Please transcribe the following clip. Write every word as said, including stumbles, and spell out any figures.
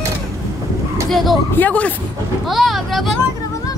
Zedou. E agora? Olha lá, grava lá, grava lá.